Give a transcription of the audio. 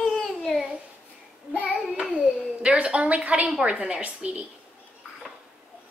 There's only cutting boards in there, sweetie.